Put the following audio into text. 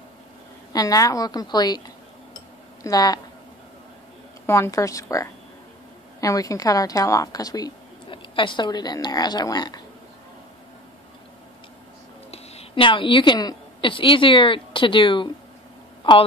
And that will complete that one first square. And we can cut our tail off because I sewed it in there as I went. Now it's easier to do all